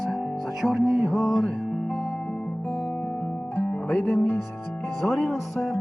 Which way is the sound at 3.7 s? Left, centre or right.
Left.